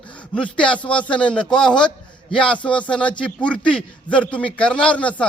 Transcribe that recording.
नुसते आश्वासनं नको आहोत. या आश्वासनाची पूर्ती जर तुम्ही करणार नसाल.